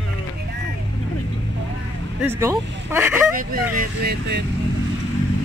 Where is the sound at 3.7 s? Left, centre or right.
Right.